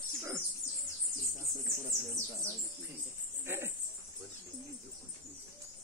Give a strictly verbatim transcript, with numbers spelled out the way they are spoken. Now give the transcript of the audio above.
Isso é uma frescura feia do caralho.